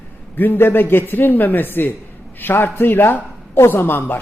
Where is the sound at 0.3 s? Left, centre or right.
Left.